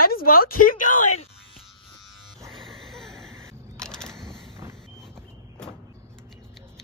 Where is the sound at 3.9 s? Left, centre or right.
Centre.